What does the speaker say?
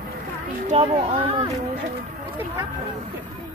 Double armored lizard.